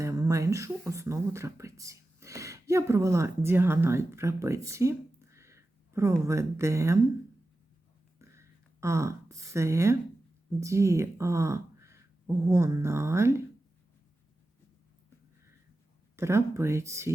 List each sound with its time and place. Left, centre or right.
0.0 s speech: centre
8.2 s a sound: centre
10.6 s speech: centre
16.1 s speech: centre